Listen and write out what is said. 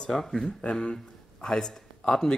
Ja, heißt Atemweg.